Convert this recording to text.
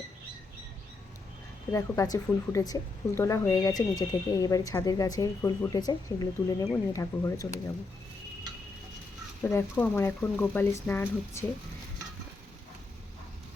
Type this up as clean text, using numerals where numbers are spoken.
তো দেখো গাছে ফুল ফুটেছে, ফুল তোলা হয়ে গেছে নিচে থেকে। এবারে ছাদের গাছে ফুল ফুটেছে, সেগুলো তুলে নেব, নিয়ে ঠাকুর ঘরে চলে যাব। তো দেখো আমার এখন গোপালের স্নান হচ্ছে।